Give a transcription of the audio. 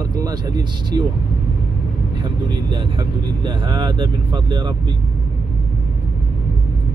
الله شحال ديال الشتيوه. الحمد لله الحمد لله، هذا من فضل ربي.